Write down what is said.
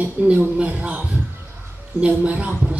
Не вмирав, не вмирав.